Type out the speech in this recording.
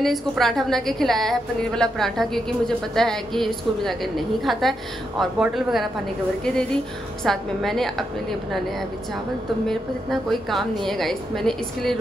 मैंने इसको पराठा बना के खिलाया है, पनीर वाला पराठा, क्योंकि मुझे पता है कि स्कूल में जाके नहीं खाता है। और बॉटल वगैरह पानी के भर के दे दी। साथ में मैंने अपने लिए बनाने हैं अभी चावल। तो मेरे पास इतना कोई काम नहीं है गाइस। मैंने इसके लिए।